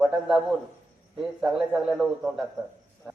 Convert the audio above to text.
Button दाबून ते चांगल्या चांगल्यांना उचलून टाकतात.